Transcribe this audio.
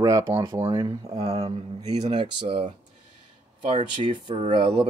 Wrap on for him. He's an ex fire chief for Lubbock.